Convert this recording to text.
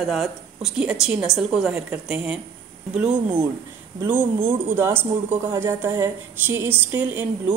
उसकी अच्छी नस्ल को ज़ाहिर करते हैं। Blue mood, blue mood उदास मूड को कहा जाता है। She is still in blue।